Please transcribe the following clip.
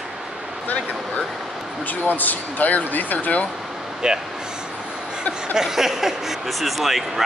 That ain't gonna work. Weren't you the one seating tires with ether too? Yeah. This is like